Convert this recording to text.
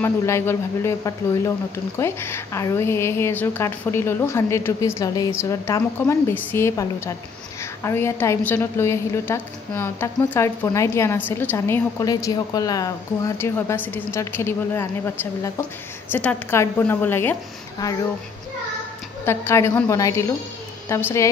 ওলাই গ'ল, ভাবিলোঁ এপাত লৈ লওঁ নতুনকৈ। আৰু সেয়েহে এযোৰ কাঠফুলি ল'লোঁ, 100 ৰুপিজ ল'লে এইযোৰত, দাম অকণমান বেছিয়ে পালোঁ তাত। আৰু ইয়াত টাইম জ'নত লৈ আহিলোঁ তাক। তাক মই কাৰ্ড বনাই দিয়া নাছিলোঁ। জানেই সকলোৱে, যিসকল গুৱাহাটীৰ হয় বা চিটি চেণ্টাৰত খেলিবলৈ আনে বাচ্ছাবিলাকক, যে তাত কাৰ্ড বনাব লাগে। আৰু তাক কাৰ্ড এখন বনাই দিলোঁ। তাৰপিছত।